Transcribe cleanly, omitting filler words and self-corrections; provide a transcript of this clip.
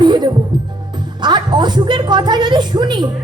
দিয়ে দেবো। আর অসুখের কথা যদি শুনি।